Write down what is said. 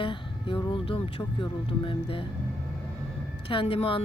Yoruldum, çok yoruldum hem de. Kendimi.